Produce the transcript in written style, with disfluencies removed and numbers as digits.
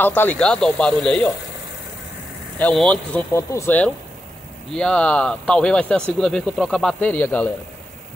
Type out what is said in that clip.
Carro tá ligado, ó, o barulho aí, ó. É um Onix 1.0. E talvez vai ser a segunda vez que eu troco a bateria, galera.